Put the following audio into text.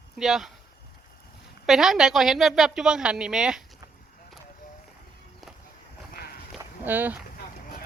เดี๋ยว ไปทางไหนก็เห็นแวบๆอยู่วังหันนี่แม่ เออ